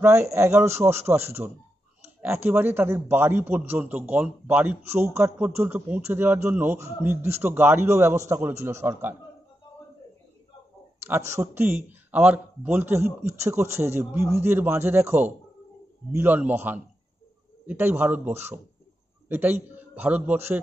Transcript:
প্রায় 1188 জন। একেবারে তাদের বাড়ি পর্যন্ত, বাড়ির চৌকাঠ পর্যন্ত পৌঁছে দেওয়ার জন্য নির্দিষ্ট গাড়িরও ব্যবস্থা করেছিল সরকার। আজ সত্যিই আমার বলতে ইচ্ছে করছে যে বিবিধের মাঝে দেখো মিলন মহান। এটাই ভারতবর্ষ, এটাই ভারতবর্ষের।